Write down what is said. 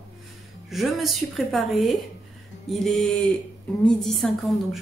Je me suis préparée, il est midi 50, donc je